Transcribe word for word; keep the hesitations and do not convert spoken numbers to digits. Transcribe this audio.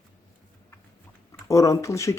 Orantılı şekilde.